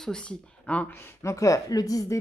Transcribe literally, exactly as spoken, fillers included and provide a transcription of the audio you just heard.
Aussi. Hein. Donc, euh, le dix.